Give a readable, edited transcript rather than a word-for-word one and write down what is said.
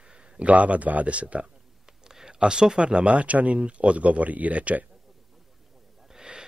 Glava 20. A Sofar Namačanin odgovori i reče.